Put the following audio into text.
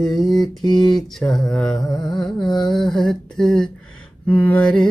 की चाहत मर।